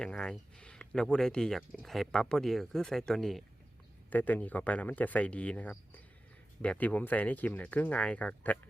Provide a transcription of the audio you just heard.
จะง่าย แล้วผู้ใดที่อยากให้ปรับพอดีก็คือใส่ตัวนี้ ใส่ตัวนี้เข้าไปแล้วมันจะใส่ดีนะครับ แบบที่ผมใส่ในคลิปเนี่ยคือง่ายครับ